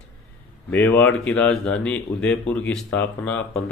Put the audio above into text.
मेवाड़ की राजधानी उदयपुर की स्थापना